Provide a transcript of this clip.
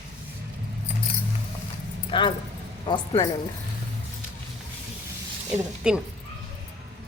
ఆగు, వస్తున్నాను. ఇదిగో తిను.